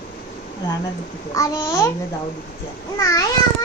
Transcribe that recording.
राहणार दीपिका. अरे. आईला जाऊ दे तिच्या. नाही.